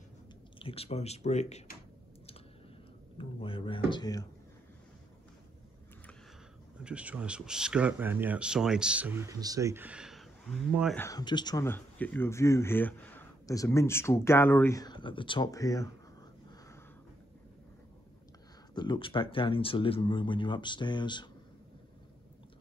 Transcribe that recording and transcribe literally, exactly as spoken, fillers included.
Exposed brick all the way around here. I'm just trying to sort of skirt round the outsides so you can see. Might, I'm just trying to get you a view here. There's a minstrel gallery at the top here that looks back down into the living room when you're upstairs.